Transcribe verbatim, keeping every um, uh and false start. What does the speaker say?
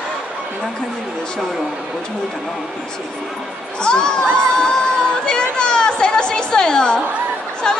每当看见你的笑容，我就会感到无比幸福。哦，天哪，谁的心碎了？下面。